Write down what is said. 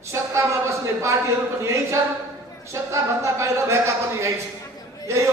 सत्तामा बस्ने पार्टीहरू पनि यही छन्, सत्ताभन्दा बाहिर भएका पनि यही छन्। यही।